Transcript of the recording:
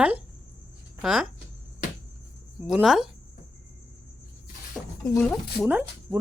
Ha? Bunal? Bunal? Bunal?